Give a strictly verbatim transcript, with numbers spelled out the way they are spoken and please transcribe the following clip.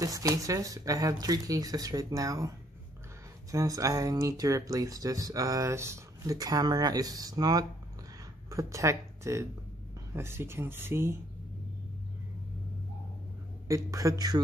These cases, I have three cases right now, since I need to replace this as the camera is not protected. As you can see, it protrudes.